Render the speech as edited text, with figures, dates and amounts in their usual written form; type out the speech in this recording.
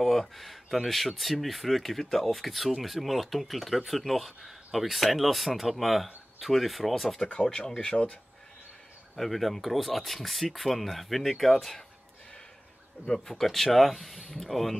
Aber dann ist schon ziemlich früh Gewitter aufgezogen, ist immer noch dunkel, tröpfelt noch. Habe ich sein lassen und habe mir Tour de France auf der Couch angeschaut. Mit einem großartigen Sieg von Vingegaard über Pogacar. Und